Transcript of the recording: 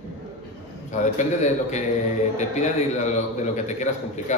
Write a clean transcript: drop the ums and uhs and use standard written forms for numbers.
O sea, depende de lo que te pidan y de lo que te quieras complicar.